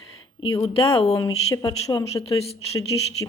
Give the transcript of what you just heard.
I udało mi się, patrzyłam, że to jest 30.